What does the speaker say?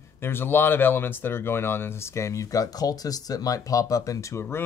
There's a lot of elements that are going on in this game. You've got cultists that might pop up into a room.